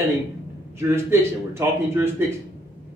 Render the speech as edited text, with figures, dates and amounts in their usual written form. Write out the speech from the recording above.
Jurisdiction. We're talking jurisdiction.